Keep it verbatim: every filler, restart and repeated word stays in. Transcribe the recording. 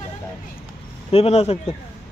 नहीं बना सकते।